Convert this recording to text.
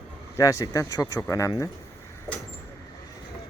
Gerçekten çok çok önemli.